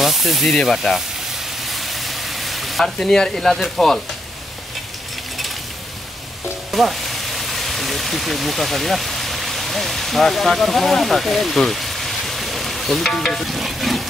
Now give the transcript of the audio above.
হচ্ছে জিরে বাটা, দারচিনি আর এলাচের ফল।